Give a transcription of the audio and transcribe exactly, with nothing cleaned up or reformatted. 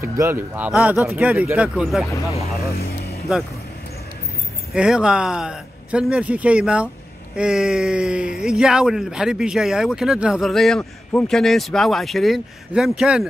تقالي. آه ذات قالي، d'accord d'accord d'accord. إيه غا تنميرتي كيما إيه يعاون البحري بجاية وكنا نهضر دايا فهم كان سبعة وعشرين ذا كان.